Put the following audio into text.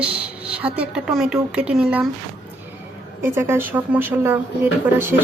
সাথে একটা টমেটো কেটে নিলাম। এই জায়গায় সব মশলা রেডি করা শেষ।